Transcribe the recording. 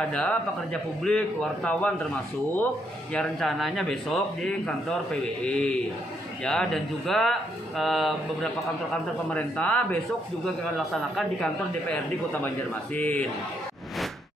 Ada pekerja publik, wartawan termasuk, ya rencananya besok di kantor PWI. Ya, dan juga beberapa kantor-kantor pemerintah besok juga akan dilaksanakan di kantor DPRD Kota Banjarmasin.